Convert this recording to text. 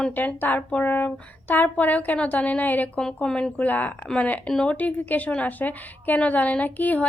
Content, তারপরেও কেন জানি না এরকম কমেন্টগুলা মানে নোটিফিকেশন আসে, কেন জানি না কি হয়।